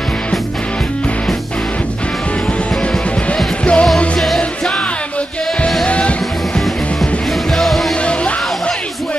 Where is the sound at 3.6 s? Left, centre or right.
Centre.